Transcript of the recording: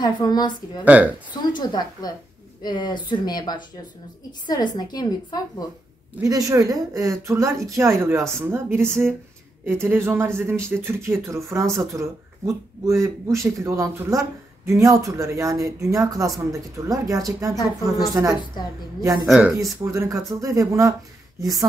Performans giriyor. Evet. Sonuç odaklı sürmeye başlıyorsunuz. İkisi arasındaki en büyük fark bu. Bir de şöyle turlar ikiye ayrılıyor aslında. Birisi televizyonlar izlediğim işte Türkiye turu, Fransa turu. Bu şekilde olan turlar dünya turları, yani dünya klasmanındaki turlar gerçekten çok Performans profesyonel. gösterdiğimiz. Evet. Yani çok iyi sporcuların katıldığı ve buna lisans